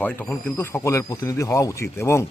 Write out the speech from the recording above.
হয় তখন কিন্তু সকলের প্রতিনিধি হওয়া উচিত এবং।